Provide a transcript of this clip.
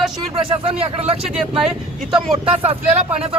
Civil प्रशासन याकडे लक्ष देत नाही. इथं मोठा साचलेला पाण्याचा.